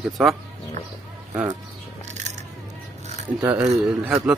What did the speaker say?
كده صح؟ آه. انت الحاجة.